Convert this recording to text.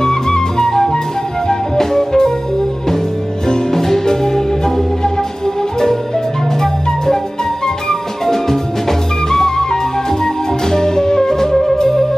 (no speech)